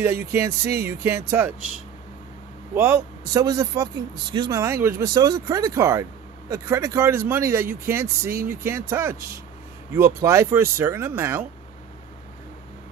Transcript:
That you can't see, you can't touch. Well, so is a fucking, excuse my language, but so is a credit card. A credit card is money that you can't see and you can't touch. You apply for a certain amount.